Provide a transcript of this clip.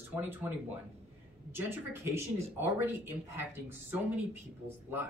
2021, gentrification is already impacting so many people's lives.